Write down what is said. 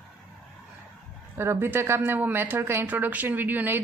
और अभी तक आपने वो मेथड का इंट्रोडक्शन वीडियो नहीं।